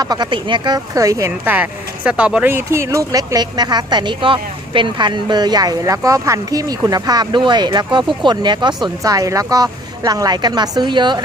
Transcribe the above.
ปกติเนี่ยก็เคยเห็นแต่สตรอเบอรี่ที่ลูกเล็ก ๆนะคะ แต่นี่ก็เป็นพันธุ์เบอร์ใหญ่ แล้วก็พันธุ์ที่มีคุณภาพด้วย แล้วก็ผู้คนเนี่ยก็สนใจแล้วก็หลั่งไหลกันมาซื้อเยอะ